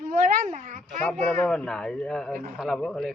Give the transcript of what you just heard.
সাপ ধরা ব্যাপার না, ফালাবো।